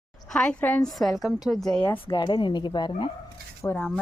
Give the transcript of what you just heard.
Hi friends, welcome to Jaya's garden. இன்றைக்கி பாருங்கள், ஒரு அம்மா.